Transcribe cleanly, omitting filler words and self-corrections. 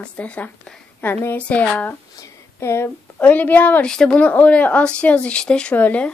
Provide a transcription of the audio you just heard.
Desem. Yani neyse ya. Öyle bir yer var işte, bunu oraya asacağız işte şöyle.